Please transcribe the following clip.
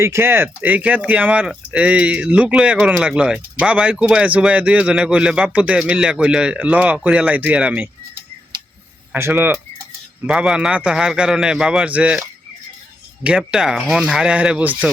এই ক্ষেত কি আমার এই লুক লইয়া করন লাগলো? বাবাই কুবায় সুবায় দুইজনে কইলে, বাপুতে মিল্লা কইলে ল করিয়া লাই তুই আর আমি। আসলে বাবা না তাহার কারণে বাবার যে গ্যাপটা হন হারে হারে বুঝতে।